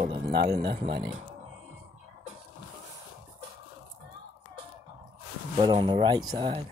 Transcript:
Of not enough money. But on the right side,